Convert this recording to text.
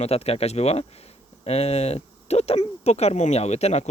Notatka jakaś była, to tam pokarmu miały. Ten akurat.